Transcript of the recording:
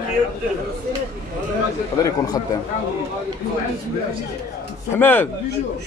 يقدر يكون خدام. حماد.